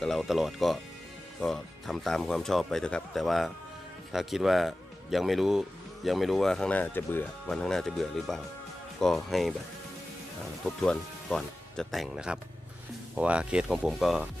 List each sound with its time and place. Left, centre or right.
0.0 s speech: centre
10.8 s speech: centre